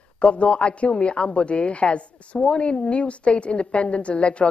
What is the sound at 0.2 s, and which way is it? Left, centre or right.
A woman's voice, left.